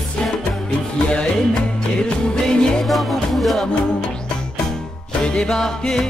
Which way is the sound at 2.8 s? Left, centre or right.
Centre.